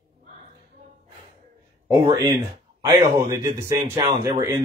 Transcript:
Over in Idaho, they did the same challenge. They were in